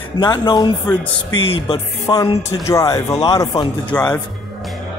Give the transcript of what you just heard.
Not known for its speed, but fun to drive. A lot of fun to drive.